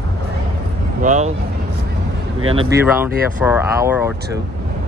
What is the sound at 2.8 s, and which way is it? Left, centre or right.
Speech, centre.